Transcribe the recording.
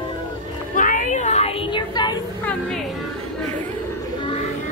Why are you hiding your face from me?